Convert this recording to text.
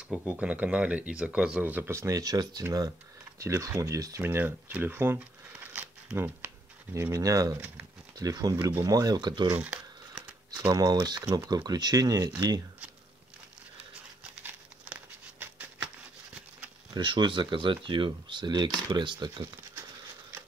Покупка на канале и заказывал запасные части на телефон. Есть у меня телефон, ну, не у меня, телефон Bluboo Maya, в котором сломалась кнопка включения и пришлось заказать ее с AliExpress, так как